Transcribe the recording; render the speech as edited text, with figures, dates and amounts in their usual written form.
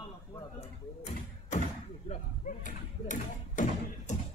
La poartă.